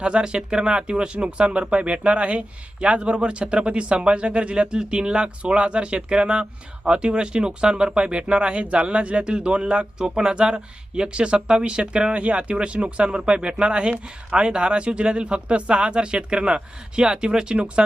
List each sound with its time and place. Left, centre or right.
0.0 s speech: right